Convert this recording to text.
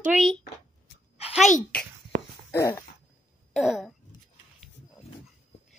3, hike.